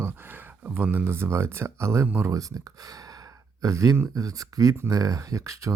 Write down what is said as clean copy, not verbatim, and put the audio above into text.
Вони називаються, але морозник. Він квітне, якщо